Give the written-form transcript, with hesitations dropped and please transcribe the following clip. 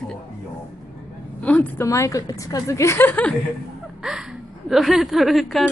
いいよ。もうちょっとマイク近づけ。どれ撮るか。